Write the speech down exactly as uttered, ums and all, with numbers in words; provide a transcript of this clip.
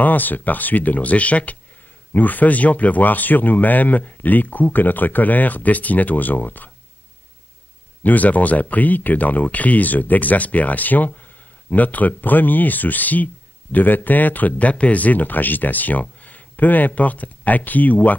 Par suite de nos échecs, nous faisions pleuvoir sur nous-mêmes les coups que notre colère destinait aux autres. Nous avons appris que dans nos crises d'exaspération, notre premier souci devait être d'apaiser notre agitation, peu importe à qui ou à